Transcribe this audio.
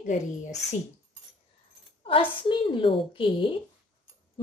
गरीयसी। अस्मिन् लोके।